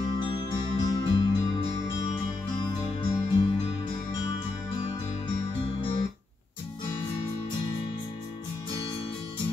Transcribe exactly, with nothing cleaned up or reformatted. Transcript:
(no speech)